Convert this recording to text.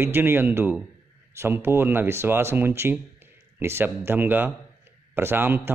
వైద్యుని యందు సంపూర్ణ విశ్వాసముంచి నిశ్శబ్దంగా ప్రశాంత.